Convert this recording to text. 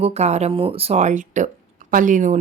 కారము, సాల్ట్, పల్లి నూనె.